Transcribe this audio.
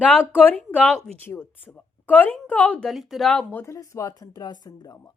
ಕೋರೆಗಾಂವ್ ವಿಜಯೋತ್ಸವ. ಕೋರೆಗಾಂವ್ ದಲಿತರ ಮೊದಲ ಸ್ವಾತಂತ್ರ್ಯ ಸಂಗ್ರಾಮ.